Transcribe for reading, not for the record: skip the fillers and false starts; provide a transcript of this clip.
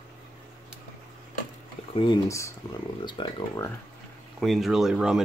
The queens, I'm gonna move this back over. Queen's really rummaging.